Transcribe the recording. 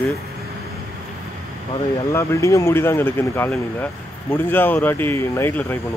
பாருங்க, எல்லா பில்டிங்கும் மூடி தாங்க இருக்குது இந்த காலனியில். முடிஞ்சால் ஒரு வாட்டி நைட்டில் ட்ரை பண்ணுவோம்.